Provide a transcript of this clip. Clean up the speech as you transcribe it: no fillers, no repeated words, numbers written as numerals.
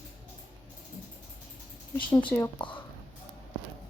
Hiç kimse yok.